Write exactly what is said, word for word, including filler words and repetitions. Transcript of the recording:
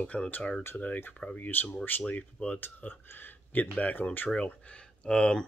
Kind of tired today. Could probably use some more sleep, but uh, getting back on trail. Um,